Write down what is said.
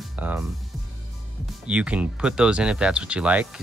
You can put those in if that's what you like.